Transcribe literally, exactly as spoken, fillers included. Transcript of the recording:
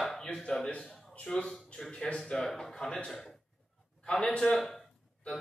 Use the this tools to test the connector. Connector. The